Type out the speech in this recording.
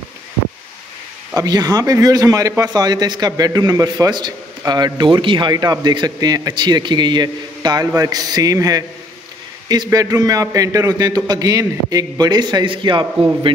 अब यहाँ पे व्यूअर्स हमारे पास आ जाता है इसका bedroom number first. Door की हाइट आप देख सकते हैं अच्छी रखी गई है, tile work same है। इस बेडरूम में आप एंटर होते हैं तो अगेन एक बड़े साइज़ की आपको।